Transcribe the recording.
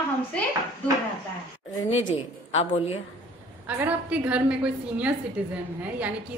हमसे दूर रहता है। रिनी जी, आप बोलिए। अगर आपके घर में कोई सीनियर सिटीजन है, यानी कि